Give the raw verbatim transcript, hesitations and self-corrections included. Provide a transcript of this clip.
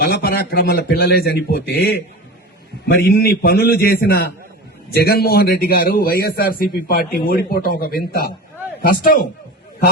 బలపరాక్రమాల పిల్లలే చనిపోతే, మరి ఇన్ని పనులు చేసిన జగన్మోహన్ రెడ్డి గారు, వైఎస్ఆర్సీపీ పార్టీ ఓడిపోవటం ఒక వింత. కష్టం.